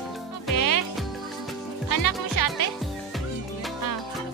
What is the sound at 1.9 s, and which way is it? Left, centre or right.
Music, left.